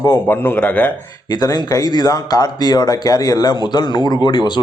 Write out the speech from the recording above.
சம்பவம் பண்ணுங்கிறாங்க. இத்தனையும் கைதி தான் கார்த்தியோட கேரியரில் முதல் 100 கோடி வசூல்.